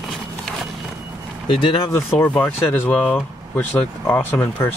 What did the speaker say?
They did have the Thor box set as well, which looked awesome in person.